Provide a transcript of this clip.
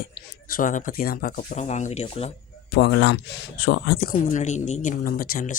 So அதை பற்றி தான் பார்க்க போகிறோம். வாங்க வீடியோக்குள்ளே போகலாம். ஸோ அதுக்கு முன்னாடி நீங்கள் நம்ம சேனலை